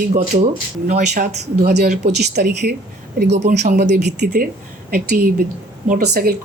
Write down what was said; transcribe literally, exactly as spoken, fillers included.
গত নয় সাত দু হাজার পঁচিশ তারিখে একটি গোপন সংবাদের ভিত্তিতে একটি মোটরসাইকেল।